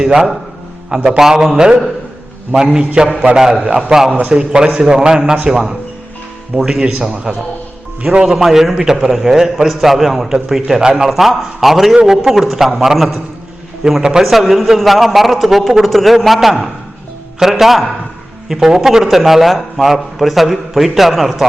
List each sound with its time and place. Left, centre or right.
0.0 s a man's voice: centre
8.4 s a man's voice: centre